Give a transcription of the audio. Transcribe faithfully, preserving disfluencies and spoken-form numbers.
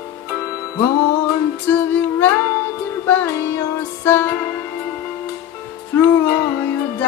Want to be right here by your side through all your.